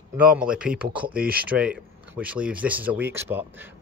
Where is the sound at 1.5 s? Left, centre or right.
Centre.